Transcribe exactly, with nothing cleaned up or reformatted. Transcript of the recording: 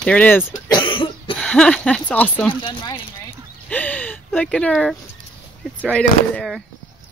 There it is. That's awesome. I'm done riding, right? Look at her. It's right over there.